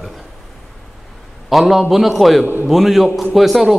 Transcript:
Alloh buni qo'yib, buni yo'q qilib qo'ysa, ruh.